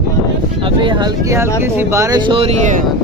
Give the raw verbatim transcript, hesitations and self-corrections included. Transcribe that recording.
अभी हल्की हल्की सी बारिश हो रही है।